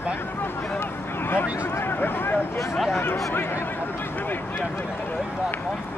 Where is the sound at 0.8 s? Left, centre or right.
Left.